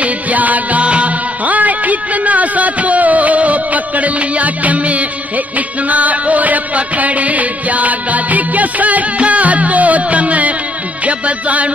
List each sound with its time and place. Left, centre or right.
0.0 s music: right